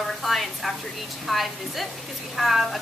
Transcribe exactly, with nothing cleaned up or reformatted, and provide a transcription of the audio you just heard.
Our clients after each hive visit because we have a